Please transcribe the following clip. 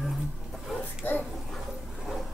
It's good.